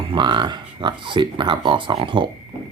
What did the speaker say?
มาหลัก10นะครับ ออก26